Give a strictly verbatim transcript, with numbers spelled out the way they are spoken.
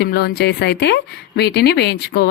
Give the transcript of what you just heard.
సిమ్లో ఉంచేసి అయితే వీటిని వేయించుకోవాలి.